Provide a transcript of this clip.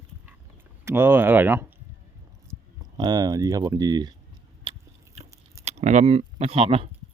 เอออร่อยเนาะ เออดีครับผมดี มันก็มันหอมนะ